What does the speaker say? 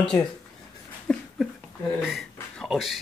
Noches. Oh.